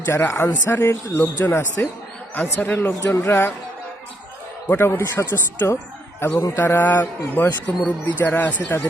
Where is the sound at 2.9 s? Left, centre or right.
Left.